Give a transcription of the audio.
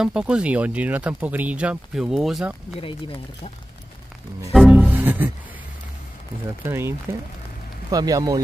Un po' così oggi, giornata un po' grigia, piovosa. Direi di merda. Sì. Esattamente. Qua abbiamo.